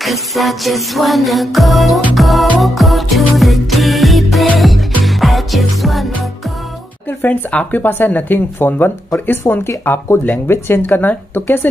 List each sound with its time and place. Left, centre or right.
0.0 s music: centre
7.1 s speech: left